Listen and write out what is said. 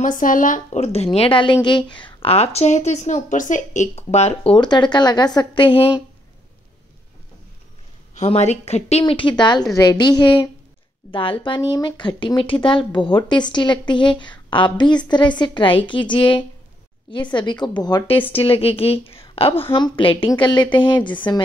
मसाला और धनिया डालेंगे। आप चाहे तो इसमें ऊपर से एक बार और तड़का लगा सकते हैं। हमारी खट्टी मीठी दाल रेडी है। दाल पानी में खट्टी मीठी दाल बहुत टेस्टी लगती है। आप भी इस तरह से ट्राई कीजिए, ये सभी को बहुत टेस्टी लगेगी। अब हम प्लेटिंग कर लेते हैं, जिसमें।